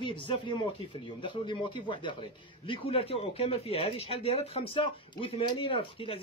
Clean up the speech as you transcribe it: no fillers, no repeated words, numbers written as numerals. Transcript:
فيه بزاف les motifs اليوم، دخلوا les motifs واحد اخرين، les couleurs تاعو كامل فيها. هذه شحال دارت؟ 85,000 أختي.